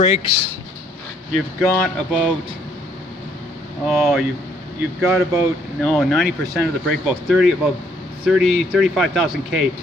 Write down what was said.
Brakes, you've got about, oh, you've got about, no, 90% of the brake, about 35,000 K.